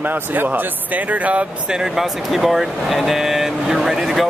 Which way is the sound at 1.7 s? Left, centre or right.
Centre.